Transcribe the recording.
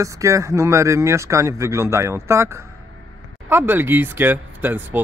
Wszystkie numery mieszkań wyglądają tak, a belgijskie w ten sposób.